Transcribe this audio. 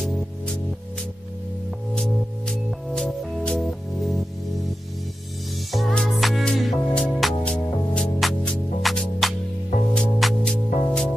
(no speech)